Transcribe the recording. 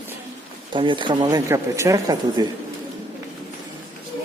Там є така маленька печерка туди.